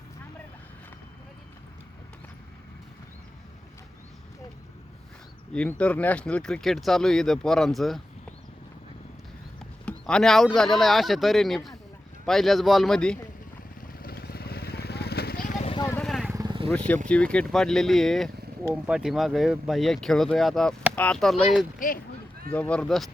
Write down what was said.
International cricket चालू आहे इथं पोरांचं आणि आउट झालेला आहे अशा तऱ्हेने पहिल्याच बॉलमध्ये. ऋषभची विकेट पाडलेली आहे. ओम पाठीमाग आहे, भैया खेळतोय आता. आता लय जबरदस्त.